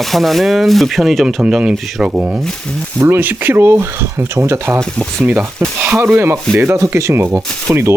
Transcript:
하나는 그 편의점 점장님 드시라고. 물론 10kg 저 혼자 다 먹습니다. 하루에 막 4-5개씩 먹어. 손이.